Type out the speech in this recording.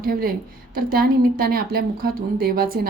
ठेवले तर त्यानिमित्ताने आपल्या मुखातून देवाचे.